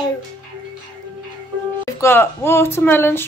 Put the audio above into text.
We've got watermelon,